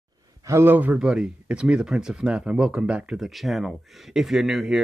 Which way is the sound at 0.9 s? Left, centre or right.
Centre.